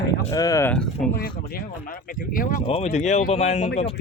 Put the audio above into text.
เออ ผมไม่ถึงเอว โอ้ไม่ถึงเอวประมาณ